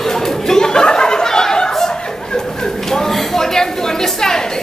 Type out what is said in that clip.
Two or three times for them to understand.